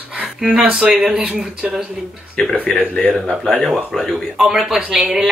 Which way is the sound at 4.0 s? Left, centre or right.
Centre.